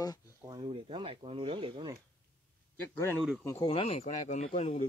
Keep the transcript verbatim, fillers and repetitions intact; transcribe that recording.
Con nuôi đẹp lắm mày, con nuôi lớn đẹp lắm này. Chắc cửa này nuôi được còn khôn lắm này, con này còn có nuôi được.